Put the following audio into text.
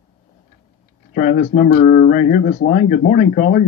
Try this number right here, this line. Good morning, caller.